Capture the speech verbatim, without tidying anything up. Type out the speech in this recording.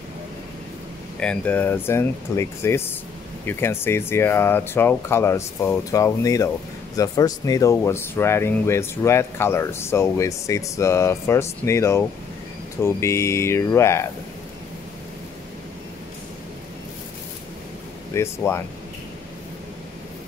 And, uh, then click this. You can see there are twelve colors for twelve needle. The first needle was threading with red color, so we set the first needle to be red. This one.